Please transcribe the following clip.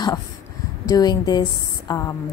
Doing this.